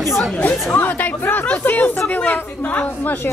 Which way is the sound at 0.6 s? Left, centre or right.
Left.